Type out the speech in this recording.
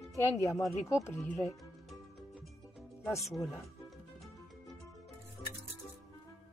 E andiamo a ricoprire la suola.